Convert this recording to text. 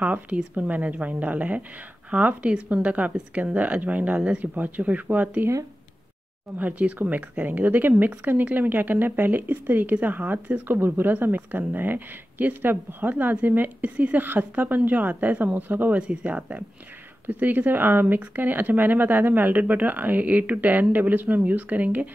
Half tea spoon मैंने अजवाइन डाला है। हाफ टी स्पून तक आप इसके अंदर अजवाइन डाल दें, इसकी बहुत अच्छी खुशबू आती है। हम हर चीज़ को मिक्स करेंगे। तो देखिए मिक्स करने के लिए हमें क्या करना है, पहले इस तरीके से हाथ से इसको भुरभुरा सा मिक्स करना है। ये स्टेप बहुत लाजिम है, इसी से खस्तापन जो आता है समोसा का वो इसी से आता है। तो इस तरीके से मिक्स करें। अच्छा, मैंने बताया था melted butter 8 to 10 table spoon हम यूज़ करेंगे।